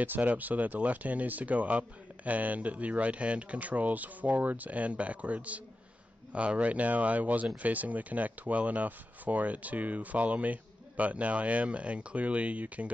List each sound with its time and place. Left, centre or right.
0.0 s speech: right